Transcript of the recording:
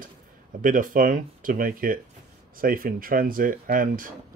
A bit of foam to make it safe in transit, and